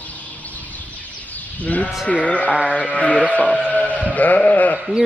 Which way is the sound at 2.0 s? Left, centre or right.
Left.